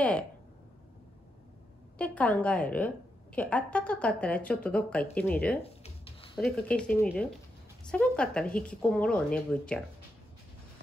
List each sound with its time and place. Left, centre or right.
2.0 s speech: centre
5.6 s a sound: left
6.3 s speech: centre